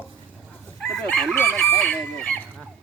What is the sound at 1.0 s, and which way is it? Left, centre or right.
Chicken, centre.